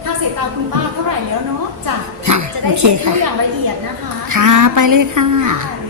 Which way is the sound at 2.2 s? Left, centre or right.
Right.